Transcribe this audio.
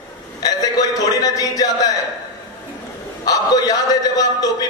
ऐसे कोई थोड़ी ना जीत जाता है। आपको याद है जब आप टोपी